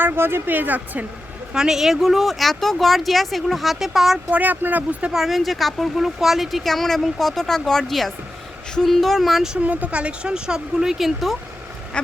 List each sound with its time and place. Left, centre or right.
0.0 s speech: right
1.5 s speech: centre
4.3 s speech: right
5.1 s speech: centre
9.6 s speech: right; by 11.3 s centre
11.9 s duck: left